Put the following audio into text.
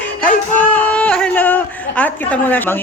Hi po! Hello! At kita muna.